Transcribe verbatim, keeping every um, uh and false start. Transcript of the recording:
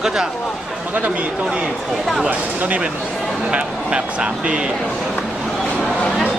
ก็จะมันก็จะมีเจ้านี่โผล่มาด้วย เจ้านี่เป็น map map สาม ดี.